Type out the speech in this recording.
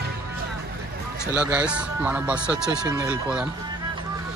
చలో గైస్, మన బస్సు వచ్చేసింది, వెళ్ళిపోదాం.